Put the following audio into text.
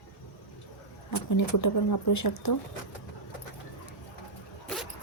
आपण हे कुठं पण वापरू शकतो.